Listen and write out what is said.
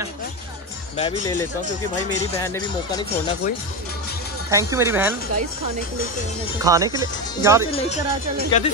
मैं भी ले लेता हूँ क्योंकि भाई मेरी बहन ने भी मौका नहीं छोड़ना कोई। Thank you मेरी बहन। गाइस खाने के लिए यार लेकर आ चले। कहती।